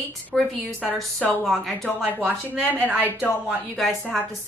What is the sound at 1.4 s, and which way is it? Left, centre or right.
Speech, centre.